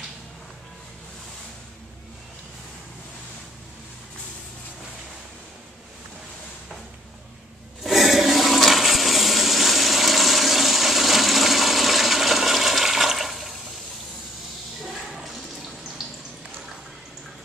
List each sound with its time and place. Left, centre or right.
7.8 s toilet flush: centre
14.9 s toilet flush: centre
16.0 s a sound: centre